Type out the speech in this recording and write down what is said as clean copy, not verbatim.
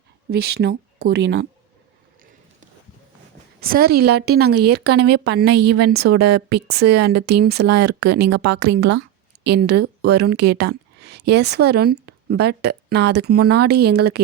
விஷ்ணு கூறினான். சார், இல்லாட்டி நாங்கள் ஏற்கனவே பண்ண ஈவெண்ட்ஸோட பிக்ஸு அண்டு தீம்ஸ் எல்லாம் இருக்குது, நீங்கள் பார்க்குறீங்களா என்று வருண் கேட்டான். எஸ் வருண், பட் நான் அதுக்கு முன்னாடி எங்களுக்கு.